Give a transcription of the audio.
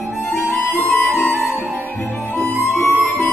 (no speech)